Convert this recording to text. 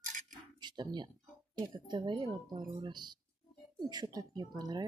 Что-то мне... Я как-то варила пару раз. Ну, что так мне понравилось.